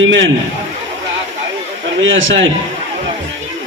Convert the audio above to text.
Sarvaiya Saheb.